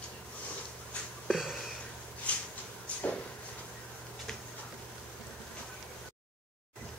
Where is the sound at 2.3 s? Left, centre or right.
Left.